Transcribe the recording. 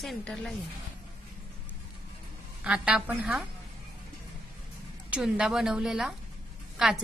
सेंटरला घ्या. आता आपण हा चुंदा बनवलेला काच.